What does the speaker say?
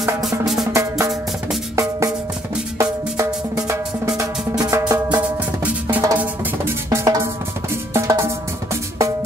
(no speech)